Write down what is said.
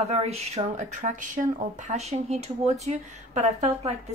A very strong attraction or passion here towards you, but I felt like this